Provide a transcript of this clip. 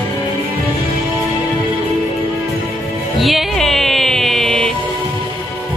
Yay!